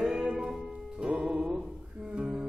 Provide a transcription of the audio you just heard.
も遠く。